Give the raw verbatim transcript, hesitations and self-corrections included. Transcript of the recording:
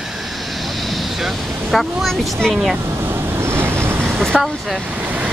Как впечатление? Устал уже?